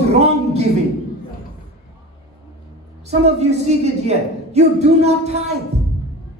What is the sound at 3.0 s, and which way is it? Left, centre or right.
A man's voice, right.